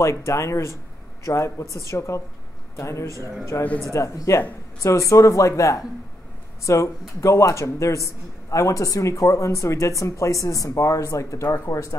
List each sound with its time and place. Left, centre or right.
0.0 s speech: left
3.1 s a man's voice: right
3.9 s speech: left